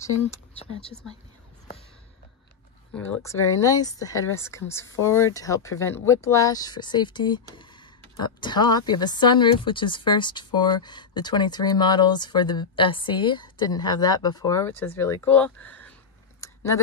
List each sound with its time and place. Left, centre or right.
0.3 s a woman's voice: centre
3.2 s a woman's voice: centre
16.3 s a sound: centre